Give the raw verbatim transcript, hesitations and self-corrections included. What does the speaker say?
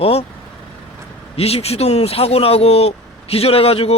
어? 이십 추동 사고 나고 기절해가지고.